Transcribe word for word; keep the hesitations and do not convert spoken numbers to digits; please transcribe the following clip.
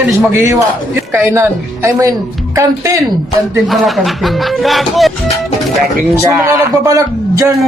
Is maghihiwa. Kainan. I mean, kantin. Kantin pala, kantin. Gago! So mga nagbabalak dyan.